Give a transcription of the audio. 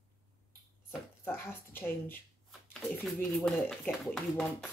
So that has to change if you really want to get what you want.